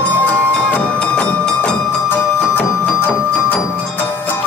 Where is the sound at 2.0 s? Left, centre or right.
Left.